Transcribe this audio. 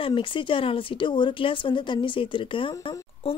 நான் mixie jar அலசிட்டு ஒரு கிளாஸ் வந்து தண்ணி சேர்த்துருக்கேன்.